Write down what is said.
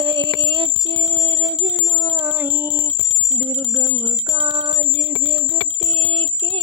अचरज नाही। दुर्गम काज जगत के।